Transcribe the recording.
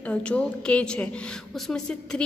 जो केज है उसमें से 3।